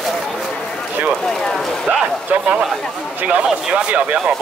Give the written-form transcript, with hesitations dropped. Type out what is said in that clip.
收啊！来，装忙来，先搞莫钱我去后壁。